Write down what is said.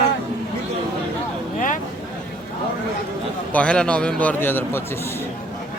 1 November 2025।